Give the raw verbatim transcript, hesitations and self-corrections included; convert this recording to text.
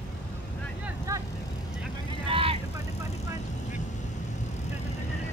Depan, depan, depan.